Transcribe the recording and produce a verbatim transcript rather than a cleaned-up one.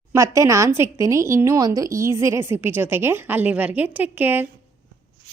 ಮತ್ತು ನಾನು ಸಿಗ್ತೀನಿ ಇನ್ನೂ ಒಂದು ಈಸಿ ರೆಸಿಪಿ ಜೊತೆಗೆ. ಅಲ್ಲಿವರೆಗೆ ಟೇಕ್ ಕೇರ್.